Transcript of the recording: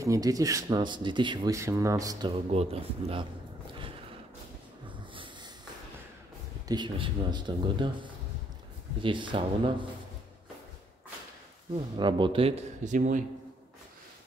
Не 2016, 2018 года, да. 2018 года. Здесь сауна. Ну, работает зимой.